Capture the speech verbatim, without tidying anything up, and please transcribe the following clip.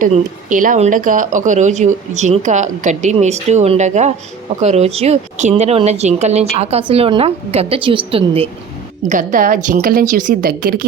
ఇలా ఉండగా ఒకరోజు జింక గడ్డి మేస్తూ ఉండగా ఒకరోజు కిందన ఉన్న జింకల నుంచి ఆకాశంలో ఉన్న గద్ద చూస్తుంది. గద్ద జింకలను చూసి దగ్గరికి.